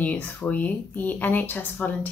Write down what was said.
News for you. The NHS Volunteer.